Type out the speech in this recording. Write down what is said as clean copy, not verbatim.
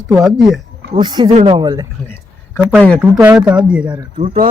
તું આપજે. ઉસીધું ન મળે. કપાઈ તૂટો આવે તો આપજે તારે. તૂટો.